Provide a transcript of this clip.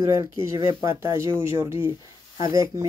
Que je vais partager aujourd'hui avec mes